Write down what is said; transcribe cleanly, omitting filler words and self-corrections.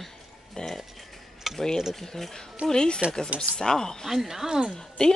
That red looking color. Ooh, these suckers are soft. I know. Do you